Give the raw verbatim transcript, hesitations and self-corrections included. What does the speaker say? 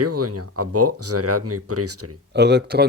Живлення або зарядний пристрій. Електронний.